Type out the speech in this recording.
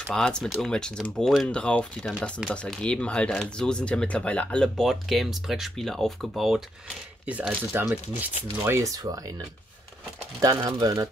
Schwarz mit irgendwelchen Symbolen drauf, die dann das und das ergeben halt. Also so sind ja mittlerweile alle Boardgames, Brettspiele aufgebaut. Ist also damit nichts Neues für einen. Dann haben wir natürlich